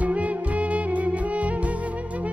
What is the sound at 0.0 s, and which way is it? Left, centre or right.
Music, right.